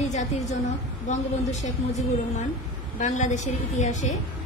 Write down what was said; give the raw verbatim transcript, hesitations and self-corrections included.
জাতির জনক বঙ্গবন্ধু শেখ মুজিবুর রহমান বাংলাদেশের ইতিহাসে।